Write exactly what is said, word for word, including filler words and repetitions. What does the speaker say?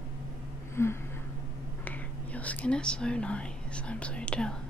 Mm. Your skin is so nice, I'm so jealous.